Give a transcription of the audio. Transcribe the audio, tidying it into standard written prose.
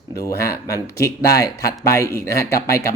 ดูฮะ มันคลิกได้ถัดไปอีกนะฮะ กลับไปกลับ